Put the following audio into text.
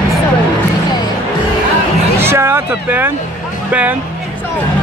Shout out to Ben. Ben.